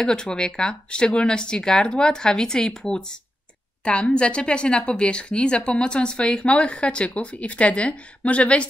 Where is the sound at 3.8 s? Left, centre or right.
Left.